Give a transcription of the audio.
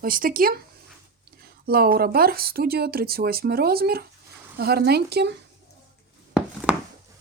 Ось такі. Лаура Берг, Студіо, 38 розмір. Гарненькі.